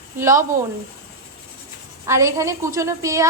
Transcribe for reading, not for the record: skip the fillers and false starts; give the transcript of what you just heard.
লবণ, আর এখানে কুচনো পেঁয়াজ।